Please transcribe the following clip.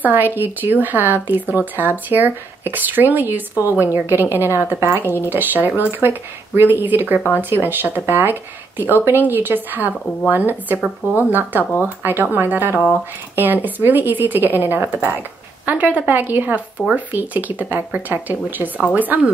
Side, you do have these little tabs here. Extremely useful when you're getting in and out of the bag and you need to shut it really quick. Really easy to grip onto and shut the bag. The opening, you just have one zipper pull, not double. I don't mind that at all. And it's really easy to get in and out of the bag. Under the bag, you have 4 feet to keep the bag protected, which is always a